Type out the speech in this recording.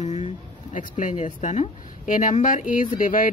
Explain చేస్తాను. A number is divide.